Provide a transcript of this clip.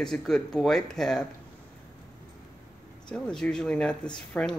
Is a good boy, Pep. Stella's usually not this friendly.